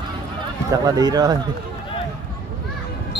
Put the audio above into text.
Chắc là đi rồi.